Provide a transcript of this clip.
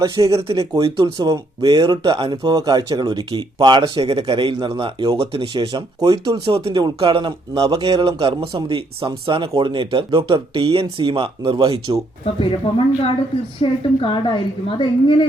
പാടശേഖരത്തിലെ കൊയ്ത്തുത്സവം വേറിട്ട അനുഭവ കാഴ്ചകൾ ഒരുക്കി. പാടശേഖര കരയിൽ നടന്ന യോഗത്തിന് ശേഷം കൊയ്ത്തുത്സവത്തിന്റെ ഉദ്ഘാടനം നവകേരളം കർമ്മസമിതി സംസ്ഥാന coordinator doctor TN Seema നിർവഹിച്ചു. അപ്പൊ പിരപ്പമൺ കാട് തീർച്ചയായിട്ടും കാടായിരിക്കും. അതെങ്ങനെ